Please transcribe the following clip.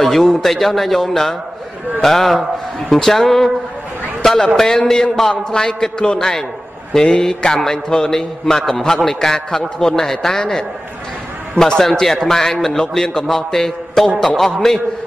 យូរបន្តិចចុះណាញោមណា។ អើអញ្ចឹងតើពេលនាងបងថ្លៃគិតខ្លួនឯង នេះកម្មអញធ្វើនេះមកកំហឹងនៃការខឹងធ្ងន់ណាស់ឯតានេះ បើសិនជាអាត្មាអញមិនលុបលាងកំហុសទេ ទោសទាំងអស់នេះ។